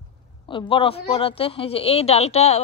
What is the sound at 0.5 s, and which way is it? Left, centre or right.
Speech, centre.